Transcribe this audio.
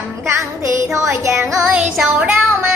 Khăn thì thôi chàng ơi sầu đau.